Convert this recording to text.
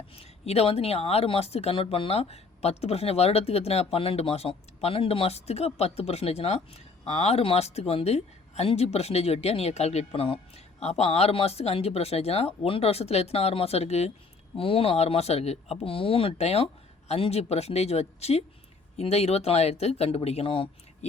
இதை வந்து நீங்கள் 6 மாதத்துக்கு கன்வெர்ட் பண்ணால் 10% வருடத்துக்கு எத்தனை? 12 மாதம். 12 மாதத்துக்கு 10%னா 6 மாதத்துக்கு வந்து 5% வட்டியாக நீங்கள் கால்குலேட் பண்ணணும். அப்போ 6 மாதத்துக்கு 5%னா 1.5 வருஷத்தில் எத்தனை 6 மாதம் இருக்குது? 3 6 மாதம் இருக்குது. அப்போ 3 டைம் 5% வச்சு இந்த 24,000த்துக்கு கண்டுபிடிக்கணும்.